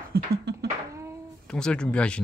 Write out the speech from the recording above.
똥 쌀 준비하시네.